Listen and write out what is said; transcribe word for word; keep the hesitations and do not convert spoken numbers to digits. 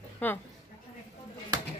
ହଁ।